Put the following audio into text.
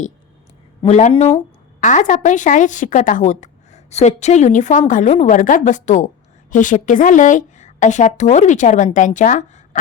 मुलांनो, आज आपण शाळेत शिकत आहोत, स्वच्छ युनिफॉर्म घालून वर्गात बसतो, हे शक्य झालंय अशा थोर विचारवंतांच्या.